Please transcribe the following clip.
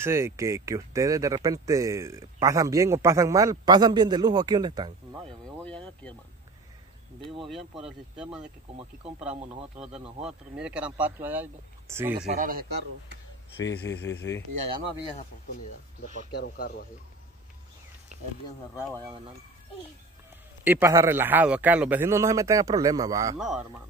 Que ustedes de repente pasan bien o pasan mal, pasan bien de lujo aquí donde están. No, yo vivo bien aquí, hermano. Vivo bien por el sistema de que como aquí compramos nosotros de nosotros. Mire que eran patio allá, ¿ve? Sí, sí. Parar ese carro. Sí. Y allá no había esa oportunidad de parquear un carro así. Es bien cerrado allá adelante. Y pasa relajado acá, los vecinos no se meten a problemas, va. No, hermano.